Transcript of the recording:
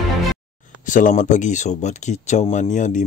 Selamat pagi Sobat Kicau Mania di